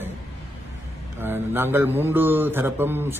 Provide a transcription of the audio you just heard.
நாங்கள் மூன்று தரப்பும்.